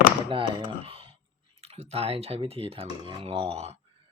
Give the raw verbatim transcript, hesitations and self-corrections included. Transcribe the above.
ไม่ได้ก็ สุดท้ายใช้วิธีทำอย่างเงี้ยงอ